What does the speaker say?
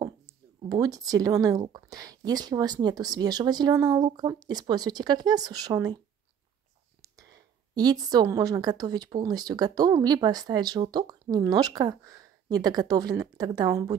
Будет зеленый лук. Если у вас нету свежего зеленого лука, используйте, как я, сушеный. Яйцо можно готовить полностью готовым, либо оставить желток немножко недоготовленным. Тогда он будет.